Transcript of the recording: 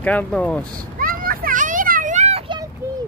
Carlos. ¡Vamos a ir al Ángel!